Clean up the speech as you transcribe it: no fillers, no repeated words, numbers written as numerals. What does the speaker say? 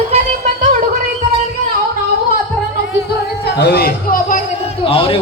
ನಿಮ್ಮಂತ ಹುಡುಗರು ಇದ್ದಾರ, ನಾವು ಆ ತರ ನಾವು ಕಿತ್ತೂರನ್ನ ಅವಿ. ಒಬ್ಬ ನಿಂದಿರ್ತೀವಿ. ಅವ್ರಿಗೆ.